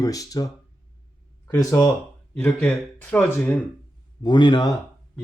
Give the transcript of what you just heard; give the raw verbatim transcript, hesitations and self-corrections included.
것이죠. 그래서 이렇게 틀어진 문이나.